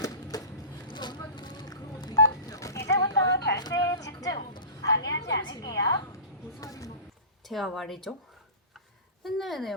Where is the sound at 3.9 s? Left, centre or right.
Left.